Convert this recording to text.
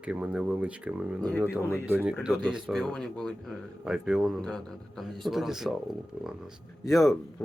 Такими невеличкими мінометами Ні, піони є, прильоти є, достали. піони були. А й піони. Да, там є Ну, тоді воронки. САУ лупила нас. Я